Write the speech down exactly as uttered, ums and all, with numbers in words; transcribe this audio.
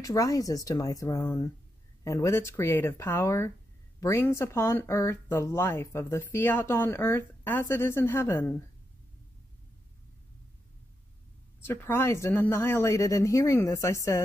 Rises to my throne, and with its creative power brings upon earth the life of the fiat on earth as it is in heaven. Surprised and annihilated in hearing this, I said,